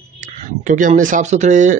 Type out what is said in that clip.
क्योंकि हमने साफ़ सुथरे।